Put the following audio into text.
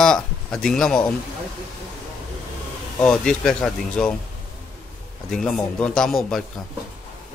A ding lamah awm aw, display kha ding zawng a ding lamah awm dawn ta maw bike kha.